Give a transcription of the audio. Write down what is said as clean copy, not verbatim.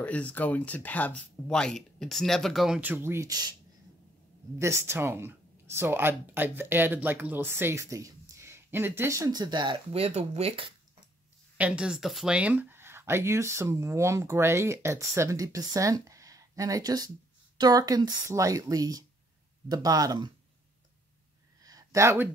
Is going to have white. It's never going to reach this tone. So I've added like a little safety. In addition to that, where the wick enters the flame, I used some warm gray at 70%, and I just darkened slightly the bottom. That would